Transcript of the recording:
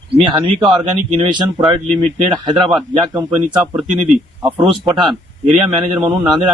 मी Hanvika organic innovation private limited, Hyderabad या कंपनीचा प्रतिनिधी अफरोज पठाण, एरिया मॅनेजर म्हणून नांदेड.